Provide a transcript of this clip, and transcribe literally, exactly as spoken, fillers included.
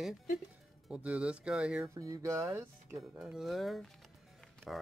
We'll do this guy here for you guys. Get it out of there. All